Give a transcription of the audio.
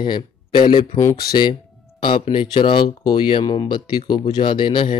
हैं। पहले फूंक से आपने चिराग को या मोमबत्ती को बुझा देना है।